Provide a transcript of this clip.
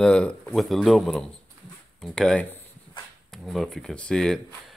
With aluminum. Okay, I don't know if you can see it.